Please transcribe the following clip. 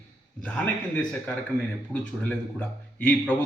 దాని కింద వేసే కార్యక్రమం నేను ఎప్పుడూ చూడలేదు కూడా. ఈ ప్రభుత్వం.